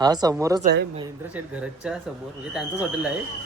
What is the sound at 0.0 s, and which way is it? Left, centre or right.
Speech, centre.